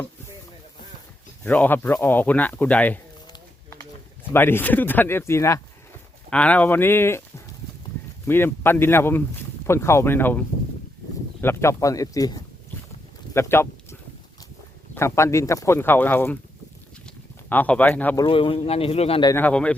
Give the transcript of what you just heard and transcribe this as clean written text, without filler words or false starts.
รอครับรอคุณนะคุณใด สบายดีทุกท่าน FC นะ นะครับวันนี้ มีปั้นดินแล้วผมพ่นเข้ามาเลยนะครับผม รับจ็อบก่อน FC รับจ็อบ ทางปั้นดินทั้งพ่นเข้านะครับผม เอาเข้าไปนะครับบรู้งานนี้รู้งานใดนะครับผม